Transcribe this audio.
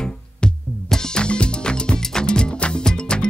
(no speech)